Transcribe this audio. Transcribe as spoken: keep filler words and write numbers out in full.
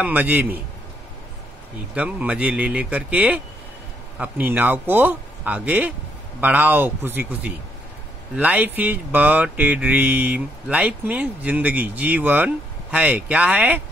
मजे में, एकदम मजे ले लेकर के अपनी नाव को आगे बढ़ाओ खुशी खुशी। Life is but a dream. Life में जिंदगी, जीवन है, क्या है?